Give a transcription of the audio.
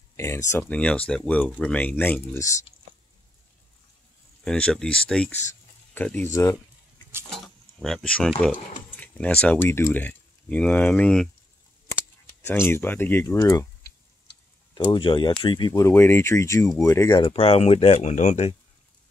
And something else that will remain nameless. Finish up these steaks, cut these up, wrap the shrimp up. And that's how we do that. You know what I mean? I'm telling you, it's about to get grilled. Told you all, you all treat people the way they treat you, boy. They got a problem with that one, don't they?